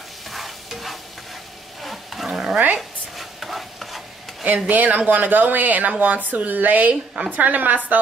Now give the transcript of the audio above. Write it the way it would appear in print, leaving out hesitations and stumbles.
All right. And then I'm going to go in and I'm going to lay, I'm turning my stove